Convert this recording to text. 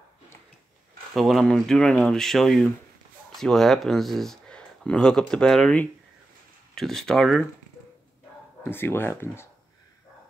But what I'm going to do right now to show you, see what happens, is I'm going to hook up the battery to the starter and see what happens.